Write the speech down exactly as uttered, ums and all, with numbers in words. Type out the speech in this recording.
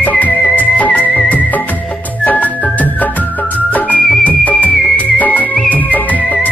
(no speech)